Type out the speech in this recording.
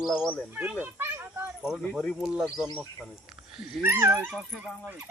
বলেন, বুঝলেন, বলেন হরিমোল্লার জন্মস্থান এটা। ব্রিজের ওই পাশে বাংলাদেশ।